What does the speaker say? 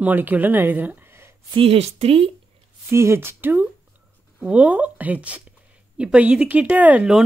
மாலிக்யூலில் நான் எழுதுறேன் CH3 CH2 OH. இப்போ இதுக்கிட்ட லோன்.